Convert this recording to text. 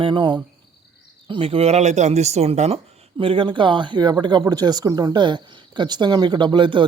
నేను మీకు వివరాలు అయితే అందిస్తూ ఉంటాను. మీరు కనుక ఇవి ఎప్పటికప్పుడు చేసుకుంటుంటే ఖచ్చితంగా మీకు డబ్బులు అయితే.